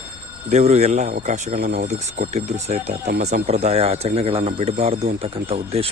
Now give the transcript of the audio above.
ದೇವರು ಎಲ್ಲ ಅವಕಾಶಗಳನ್ನು ಒದಗಿಸಿಕೊಟ್ಟಿದ್ರು ಸಹಿತ ತಮ್ಮ ಸಂಪ್ರದಾಯ ಆಚರಣೆಗಳನ್ನು ಬಿಡಬಾರ್ದು ಅಂತಕ್ಕಂಥ ಉದ್ದೇಶ.